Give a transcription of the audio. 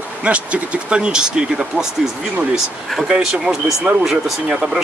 Знаешь, тектонические какие-то пласты сдвинулись, пока еще, может быть, снаружи это все не отображается.